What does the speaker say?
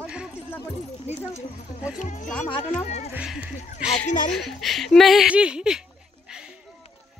नहीं जी।